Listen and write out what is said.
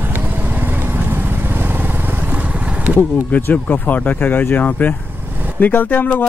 ओ गजब का फाटक है गाइस यहाँ पे। निकलते हैं हम लोग।